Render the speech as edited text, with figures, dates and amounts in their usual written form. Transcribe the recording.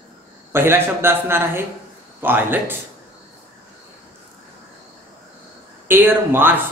पहिला शब्द असणार आहे pilot, air marshal.